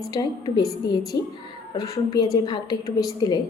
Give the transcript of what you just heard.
একটু বেশি দিয়েছি, রসুন পেঁয়াজের ভাগটা একটু বেশি দিলে।